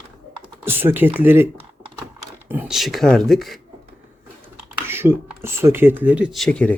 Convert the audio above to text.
Soketleri çıkardık. Şu soketleri çekerek.